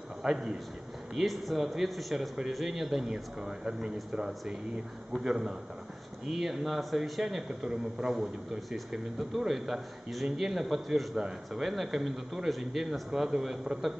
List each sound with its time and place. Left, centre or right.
0.2 s a man's voice: centre
1.1 s a man's voice: centre
2.1 s a man's voice: centre
9.4 s a man's voice: centre
11.1 s speech: centre
11.6 s a man's voice: centre